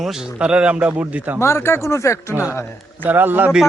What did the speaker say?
তারারে আমরা ভোট দিতাম। মার্কা কোনো ফ্যাক্ট না। যারা আল্লাহ।